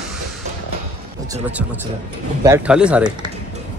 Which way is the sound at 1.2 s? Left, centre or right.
Centre.